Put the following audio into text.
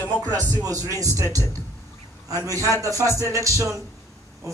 Democracy was reinstated, and we had the first election of